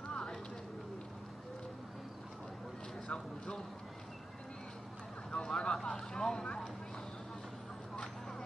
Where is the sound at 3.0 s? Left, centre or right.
Centre.